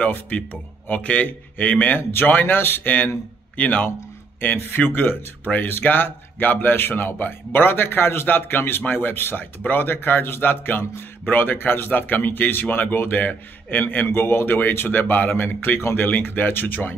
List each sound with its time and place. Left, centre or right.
0.0 s speech: left
2.0 s a man's voice: left
3.5 s a man's voice: left